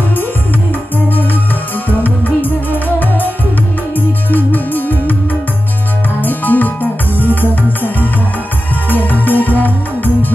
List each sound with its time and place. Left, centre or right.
2.0 s music: left
6.2 s music: left
7.2 s music: right
8.9 s music: left